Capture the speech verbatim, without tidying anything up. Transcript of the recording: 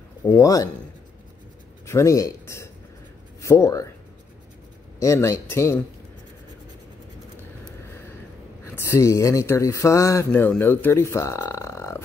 one, twenty-eight, four, and nineteen. Let's see, any thirty-five? No, no thirty-five.